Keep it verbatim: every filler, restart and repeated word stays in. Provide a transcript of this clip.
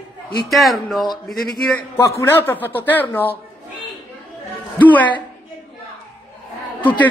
Il terno, mi devi dire, qualcun altro ha fatto terno? Sì. Due? Tutte e